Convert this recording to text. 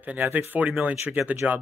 I think 40 million should get the job